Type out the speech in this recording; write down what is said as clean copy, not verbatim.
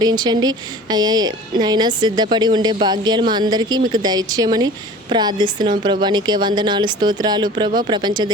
అయ్యా నాయన, సిద్ధపడి ఉండే భాగ్యాలు మా అందరికీ మీకు దయచేయమని ప్రార్థిస్తున్నాం ప్రభా. నీకే వందనాలు, స్తోత్రాలు ప్రభా. ప్రపంచ.